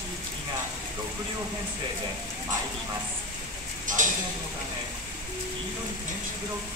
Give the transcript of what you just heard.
行きが6両編成で参ります。安全のため、黄色い点字ブロック。